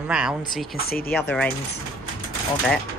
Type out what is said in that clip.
Round so you can see the other end of it.